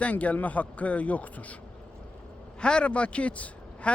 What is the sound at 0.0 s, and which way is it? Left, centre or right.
A man's voice, left.